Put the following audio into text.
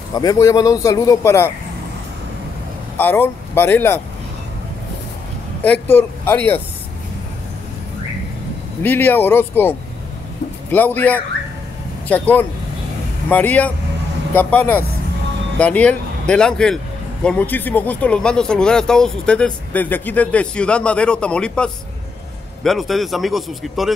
También voy a mandar un saludo para Aarón Varela, Héctor Arias, Lilia Orozco, Claudia Chacón, María Campanas, Daniel del Ángel. Con muchísimo gusto los mando a saludar a todos ustedes desde aquí, desde Ciudad Madero, Tamaulipas. Vean ustedes, amigos suscriptores.